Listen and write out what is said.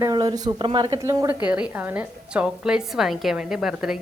ഇവിടെയുള്ള ഒരു സൂപ്പർ മാർക്കറ്റിലും കൂടെ കയറി അവന് ചോക്ലേറ്റ്സ് വാങ്ങിക്കാൻ വേണ്ടി, ബർത്ത്ഡേ.